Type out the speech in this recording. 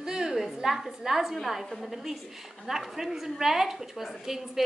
Blue is lapis lazuli from the Middle East, and that crimson red, which was the king's